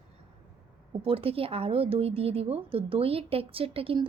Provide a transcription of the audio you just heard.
উপর থেকে আরও দই দিয়ে দিব। তো দইয়ের টেক্সচারটা কিন্তু